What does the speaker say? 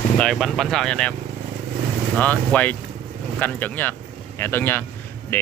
Đây bánh sau nha anh em. Đó, quay canh chuẩn nha, nhẹ tưng nha.